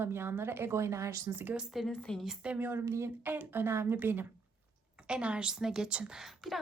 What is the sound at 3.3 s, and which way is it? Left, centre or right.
Speech, right.